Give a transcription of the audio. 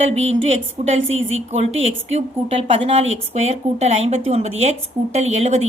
B into X கூட்டல் C is equal to x cube கூட்டல் 14 X square கூட்டல் 59 X கூட்டல் 70.